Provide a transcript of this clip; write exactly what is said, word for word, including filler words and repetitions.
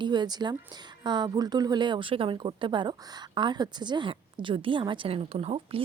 হয়েছিলাম। ভুল টুল হলে অবশ্যই কমেন্ট করতে পারো। আর হচ্ছে যে হ্যাঁ, যদি আমার চ্যানেল নতুন হও, প্লিজ।